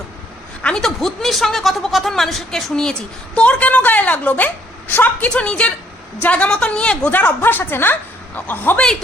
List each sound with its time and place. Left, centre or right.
0.6 s speech: centre
3.3 s a woman's voice: centre
7.1 s a woman's voice: left